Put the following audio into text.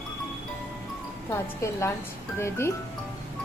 তো আজকে lunch ready.